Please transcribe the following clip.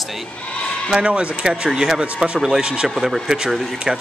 State. And I know as a catcher, you have a special relationship with every pitcher that you catch.